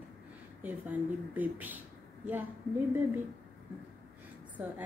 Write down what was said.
Eva ndi baby, yeah, ndi baby. So.